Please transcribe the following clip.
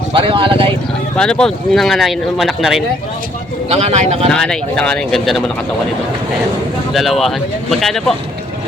Pareho ang alagay. Paano po, nanganay, manak na rin? Nanganay, nanganay. Nanganay, nanganay. Ang ganda naman ng katawan nito. Ayan, dalawahan. Magkano po?